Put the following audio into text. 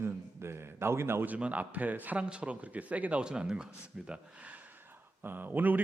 네, 나오긴 나오지만 앞에 사랑처럼 그렇게 세게 나오지는 않는 것 같습니다. 오늘 우리